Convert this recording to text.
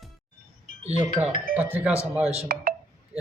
ఈ యొక్క పత్రికా సమావేశం.